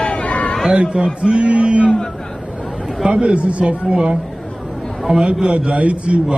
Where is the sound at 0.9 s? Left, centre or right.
Right.